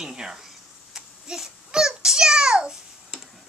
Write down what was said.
Here. This bookshelf!